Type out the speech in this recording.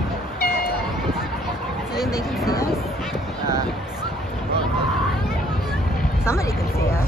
Do you think they can see us? Somebody can see us.